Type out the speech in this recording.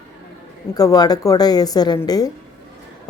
ఇంకా వడ కూడా వేసారండి.